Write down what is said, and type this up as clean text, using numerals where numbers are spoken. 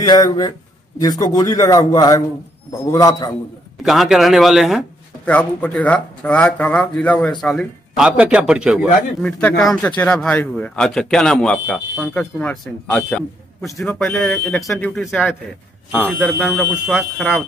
है जिसको गोली लगा हुआ है वो भगोड़ा था वो। कहाँ के रहने वाले हैं? फतेहापुर पटेरा, सराय थाना, जिला वैशाली। आपका क्या परिचय हुआ? मृतक का हम चचेरा भाई हुए। अच्छा, क्या नाम हुआ आपका? पंकज कुमार सिंह। अच्छा, कुछ दिनों पहले इलेक्शन ड्यूटी से आए थे। हाँ। उसी दरमियान उनका कुछ स्वास्थ्य खराब।